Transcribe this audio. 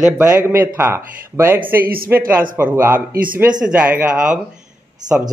Bag में था, bag से इसमें ट्रांसफर हुआ, अब इसमें से जाएगा अब सब।